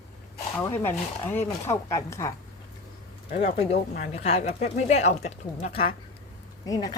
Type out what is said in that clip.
เอาให้มันเข้ากันค่ะ แล้วเราก็ยกมานะคะ เราก็ไม่ได้ออกจากถุงนะคะ นี่นะคะ